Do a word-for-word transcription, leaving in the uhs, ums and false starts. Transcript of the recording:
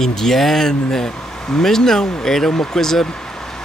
Indiana, mas não, era uma coisa.